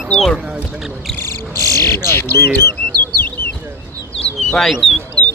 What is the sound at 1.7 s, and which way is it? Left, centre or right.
Speech, left.